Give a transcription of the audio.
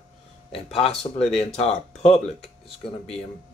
And possibly the entire public is going to be